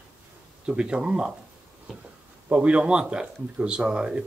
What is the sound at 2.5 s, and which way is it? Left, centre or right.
Speech, centre.